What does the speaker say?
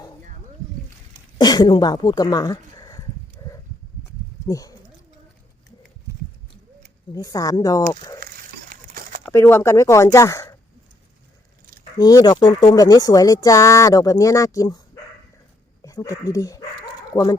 ลุงบ่าวพูดกับหมา นี่ นี่สามดอก เอาไปรวมกันไว้ก่อนจ้ะ นี่ดอกตุมๆแบบนี้สวยเลยจ้า ดอกแบบนี้น่ากิน เดี๋ยวต้องเก็บดีๆ กลัวมัน